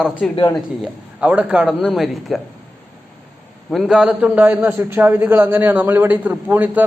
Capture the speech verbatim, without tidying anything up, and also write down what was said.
തറച്ചിടുകയാണ് ചെയ്യുക. അവിടെ കടന്ന് മരിക്കുക. മുൻകാലത്തുണ്ടായിരുന്ന ശിക്ഷാവിധികൾ അങ്ങനെയാണ്. നമ്മളിവിടെ ഈ തൃപ്പൂണിത്തറ.